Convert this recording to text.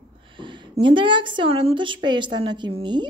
Një ndër reaksionet më të shpeshta në kimi.